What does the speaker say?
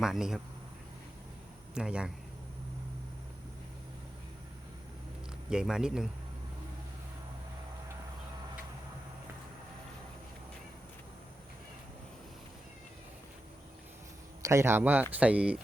มาณนี้ครับ หน้ายาง ใหญ่มานิดนึง ใครถามว่าใส่